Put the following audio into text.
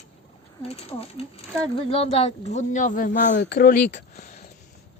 O, tak wygląda dwudniowy mały królik.